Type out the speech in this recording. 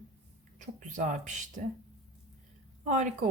Çok güzel pişti. Harika.